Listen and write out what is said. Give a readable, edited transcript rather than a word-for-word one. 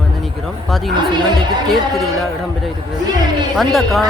வந்து நிற்கிறோம். பார்த்தீங்கன்னு சொன்னால் இன்றைக்கு தேர் திருவிழா இடம்பெற இருக்கிறது. அந்த.